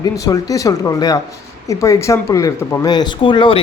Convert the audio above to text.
அப்படின்னு சொல்லிட்டு சொல்கிறோம் இல்லையா? இப்போ எக்ஸாம்பிள் எடுத்துப்போமே, ஸ்கூலில் ஒரு.